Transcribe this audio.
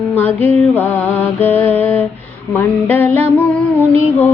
மகிழ்வாக மண்டலமும்.